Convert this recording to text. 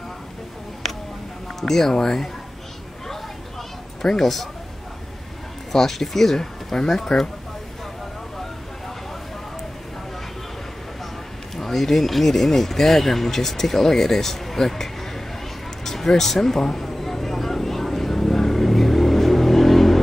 DIY Pringles flash diffuser or macro. Well, you didn't need any diagram, you just take a look at this. Look, it's very simple.